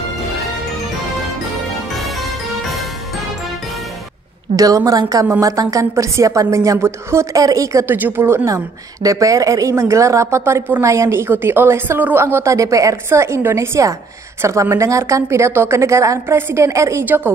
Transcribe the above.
Dalam rangka mematangkan persiapan menyambut HUT RI ke-76, DPR RI menggelar rapat paripurna yang diikuti oleh seluruh anggota DPR se-Indonesia, serta mendengarkan pidato kenegaraan Presiden RI Joko.